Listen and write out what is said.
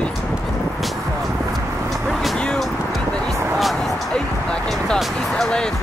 So, pretty good view. The East, I can't even talk. East LA is